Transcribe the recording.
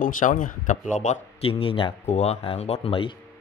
46 nha, cặp loa Bose chuyên nghe nhạc của hãng Bose Mỹ.